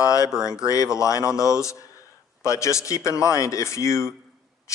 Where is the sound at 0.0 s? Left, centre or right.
Left.